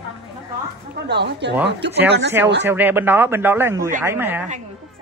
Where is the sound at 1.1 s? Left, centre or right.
Right.